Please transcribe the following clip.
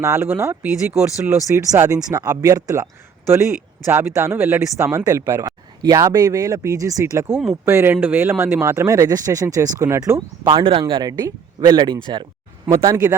4న PG కోర్సుల్లో seat సాధించిన అభ్యర్థుల తొలి జాబితాను వెల్లడిస్తామని తెలిపారు. 50,000 పీజీ సీట్లకు 32,000 మంది మాత్రమే రిజిస్ట్రేషన్ చేసుకున్నట్లు పాండురంగారెడ్డి వెల్లడించారు. మొత్తానికి.